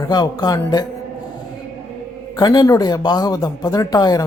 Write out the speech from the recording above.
அழகாக உட்காண்டு கண்ணனுடைய பாகவதம் 18,000.